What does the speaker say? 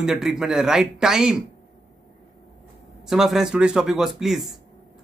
The treatment at the right time. So my friends, today's topic was, please.